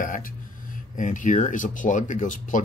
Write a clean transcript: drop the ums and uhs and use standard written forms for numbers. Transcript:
And here is a plug that plugs